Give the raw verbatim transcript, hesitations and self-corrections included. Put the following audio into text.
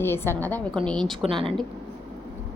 చేసాం కదా, అవి కొన్ని వేయించుకున్నానండి.